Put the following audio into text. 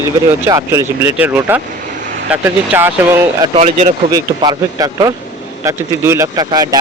Delivery হচ্ছে 48 ব্লেডের রোটার। ট্রাক্টরটি চাষ এবং ট্রলির জন্য খুবই একটি পারফেক্ট ট্রাক্টর। ট্রাক্টরটি 2 লাখ টাকা।